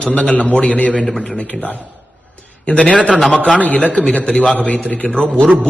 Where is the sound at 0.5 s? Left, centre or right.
Left.